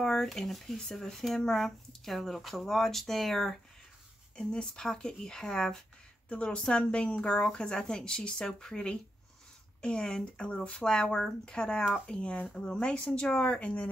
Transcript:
Card and a piece of ephemera. Got a little collage there. In this pocket you have the little sunbeam girl, because I think she's so pretty, and a little flower cut out and a little mason jar, and then